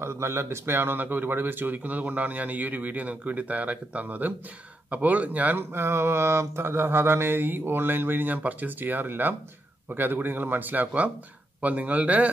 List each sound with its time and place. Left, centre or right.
0.0 s speech: right
5.6 s mantra: right
11.6 s speech: right